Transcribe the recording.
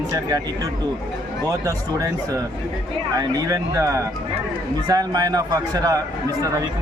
Sincere gratitude to both the students and even the missile man of Akshara, Mr. Ravi.